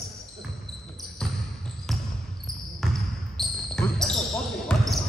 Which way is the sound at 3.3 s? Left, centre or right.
Centre.